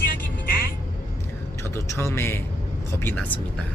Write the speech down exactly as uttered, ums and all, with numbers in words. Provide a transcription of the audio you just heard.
지역입니다. 저도 처음에 겁이 났습니다.